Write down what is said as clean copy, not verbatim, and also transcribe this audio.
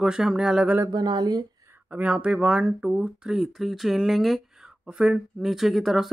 Crochet हमने अलग अलग बना लिए। अब यहाँ पे 1 2 3 3 चेन लेंगे और फिर नीचे की तरफ से।